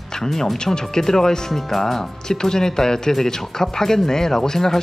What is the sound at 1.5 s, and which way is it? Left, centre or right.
Speech, centre.